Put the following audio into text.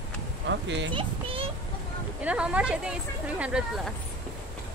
Okay. You know how much? I think it's 300 plus.